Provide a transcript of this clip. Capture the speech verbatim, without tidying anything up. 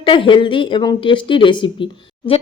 একটা হেলদি এবং tasty recipe.